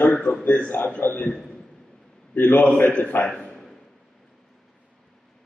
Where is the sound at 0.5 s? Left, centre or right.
Left.